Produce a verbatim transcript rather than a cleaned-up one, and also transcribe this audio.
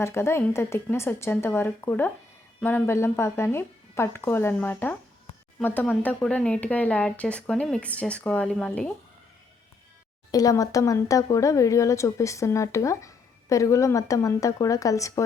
కదా, ఇంత థిక్నెస్ వచ్చేంత వరకు కూడా మనం బెల్లం పాకాన్ని పట్టుకోవాలన్నమాట. మొత్తం అంతా కూడా నీట్గా ఇలా యాడ్ చేసుకొని మిక్స్ చేసుకోవాలి. మళ్ళీ ఇలా మొత్తం అంతా కూడా వీడియోలో చూపిస్తున్నట్టుగా పెరుగులో మొత్తం అంతా కూడా కలిసిపోయే.